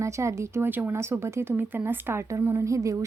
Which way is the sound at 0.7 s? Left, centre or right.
Right.